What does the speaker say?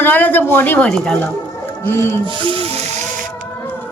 হলো যে মনই ভরে গেল।